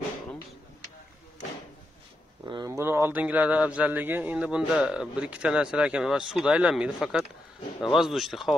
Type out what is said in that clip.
Buni oldingilardan afzalligi, endi bunda bir ikkita narsalar kam va suvda aylanmaydi, faqat воздушный, havo.